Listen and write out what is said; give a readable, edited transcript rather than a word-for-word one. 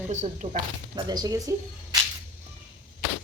কচুর ডোকা। আমরা দেশে গেছি।